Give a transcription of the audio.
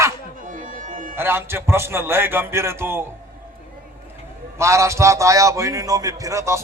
अरे, आमचे प्रश्न लय गंभीर आहे. तो महाराष्ट्रात आया बहिणीनो, मी फिरत असतो.